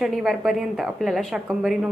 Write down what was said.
शनिवारपर्यंत आपल्याला शाकंभरी.